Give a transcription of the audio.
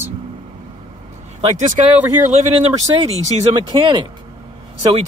Like this guy over here living in the Mercedes, he's a mechanic. So he